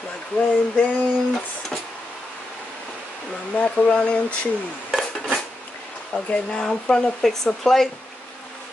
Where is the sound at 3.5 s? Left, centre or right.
Left.